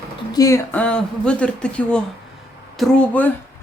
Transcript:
Тоді витерти ті труби.